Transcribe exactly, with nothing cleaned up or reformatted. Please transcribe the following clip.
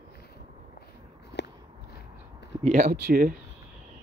We out here.